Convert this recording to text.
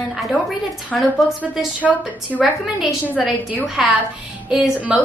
And I don't read a ton of books with this trope, but two recommendations that I do have is Most